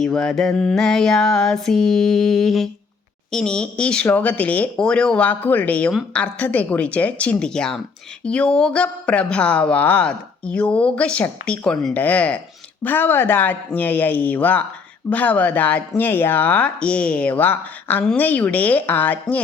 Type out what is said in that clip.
വദന്നയാസീ. ഇനി ഈ ശ്ലോകത്തിലെ ഓരോ വാക്കുകളുടെയും അർത്ഥത്തെക്കുറിച്ച് ചിന്തിക്കാം. യോഗപ്രഭാവാത് യോഗശക്തി കൊണ്ട്, ഭവദാജ്ഞയൈവ ഭവദാജ്ഞയാ ഏവ അങ്ങയുടെ ആജ്ഞ.